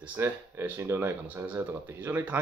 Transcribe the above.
ですね、心療内科の先生とかって非常に大